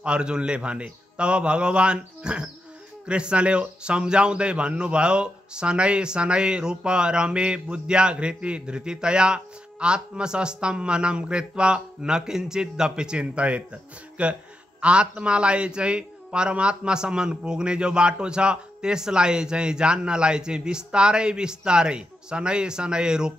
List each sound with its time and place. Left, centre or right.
0.0 s speech: centre